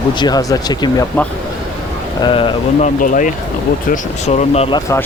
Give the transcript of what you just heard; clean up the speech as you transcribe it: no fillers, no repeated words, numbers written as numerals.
Bu cihazla çekim yapmak. Bundan dolayı bu tür sorunlarla karşı.